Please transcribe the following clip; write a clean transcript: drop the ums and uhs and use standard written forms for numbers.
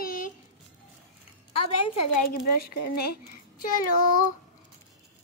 अब एल्सा जाएगी ब्रश करने। चलो।